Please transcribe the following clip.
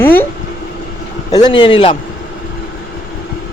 এই যে নিয়ে নিলাম।